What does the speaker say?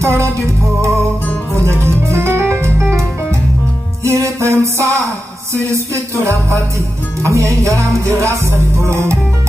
Tora di po kunyagiti. Iri pemsa si rispetto la pati. Ami engaram di raza di Colombo.